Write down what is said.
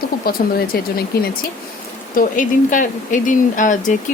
তো খুব পছন্দ হয়েছে, এর জন্য কিনেছি। তো এই দিন যে কি